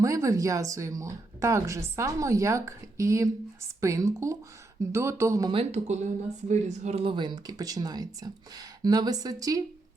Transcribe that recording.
Ми вив'язуємо так же само, як і спинку, до того моменту, коли у нас виріз горловинки починається. На висоті